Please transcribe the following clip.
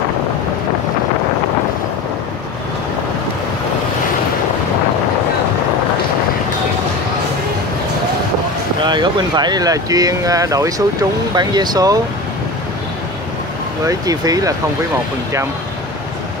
Rồi góc bên phải là chuyên đổi số trúng, bán vé số với chi phí là 0,1%.